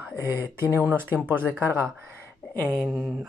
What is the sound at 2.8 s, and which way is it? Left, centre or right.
Speech, centre.